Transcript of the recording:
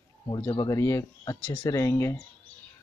और जब अगर ये अच्छे से रहेंगे।